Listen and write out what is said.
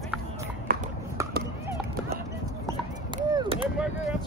There, partner.